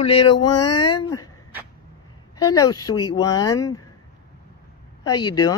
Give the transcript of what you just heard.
Little one. Hello, sweet one. How you doing?